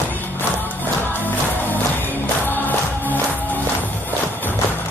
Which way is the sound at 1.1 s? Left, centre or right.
Left.